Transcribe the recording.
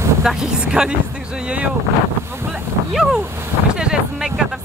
Takich skalistych, że jeju. W ogóle, juhu! Myślę, że jest mega ta.